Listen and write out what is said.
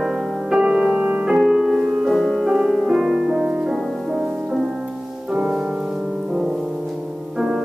(no speech)